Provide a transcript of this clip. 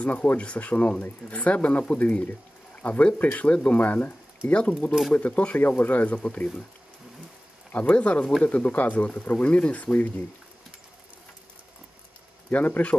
Знаходжуся, шановний, в себе на подвір'ї. А ви прийшли до мене, і я тут буду робити те, що я вважаю за потрібне. А ви зараз будете доказувати правомірність своїх дій. Я не прийшов.